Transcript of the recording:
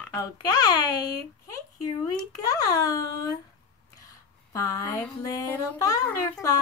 Okay. Okay, here we go. Five little butterflies.